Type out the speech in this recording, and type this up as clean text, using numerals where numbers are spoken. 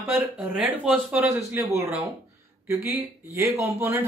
पर red phosphorus इसलिए बोल रहा हूं क्योंकि ये कंपोनेंट।